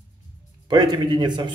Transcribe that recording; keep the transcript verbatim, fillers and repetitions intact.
По этим единицам.